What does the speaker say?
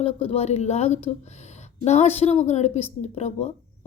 వారిని లాగుతూ నాశనముకు నడిపిస్తుంది ప్రభు.